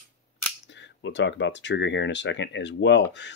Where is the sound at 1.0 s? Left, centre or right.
Left.